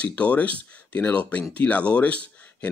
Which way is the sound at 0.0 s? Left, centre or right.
Centre.